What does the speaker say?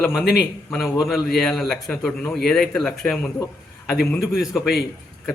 మందిని మనం ఓనర్లు చేయాలన్న లక్ష్యంతో ఏదైతే లక్ష్యం ఉందో అది ముందుకు తీసుకుపోయి.